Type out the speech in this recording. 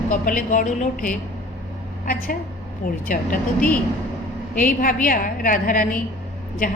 কপালে গরল ওঠে। আচ্ছা, পরিচয়টা তো দিই। এই ভাবিয়া রাধারানী যাহা।